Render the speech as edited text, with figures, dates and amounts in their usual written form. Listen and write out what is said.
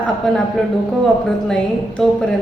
आपण आपलं डोकं वापरत नाही तोपर्यंत.